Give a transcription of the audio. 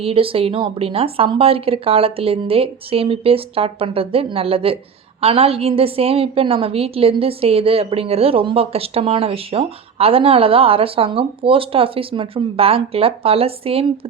ஈடு செய்யணும் அப்படின்னா சம்பாதிக்கிற காலத்துலேருந்தே சேமிப்பே ஸ்டார்ட் பண்ணுறது நல்லது. ஆனால் இந்த சேமிப்பை நம்ம வீட்டிலேருந்து செய்யுது அப்படிங்கிறது ரொம்ப கஷ்டமான விஷயம். அதனால தான் அரசாங்கம் போஸ்ட் ஆஃபீஸ் மற்றும் பேங்க்கில் பல சேமிப்பு.